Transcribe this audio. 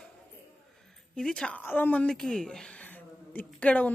ఇది చాలా మందికి ఇక్కడ.